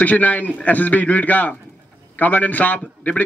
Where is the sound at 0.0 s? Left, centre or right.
Left.